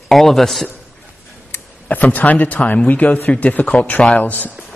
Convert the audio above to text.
All of us, from time to time, we go through difficult trials.